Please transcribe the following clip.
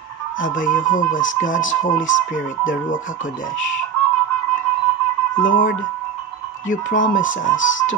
Abba Yehovah's God's Holy Spirit, the Ruach HaKodesh. Lord, you promise us to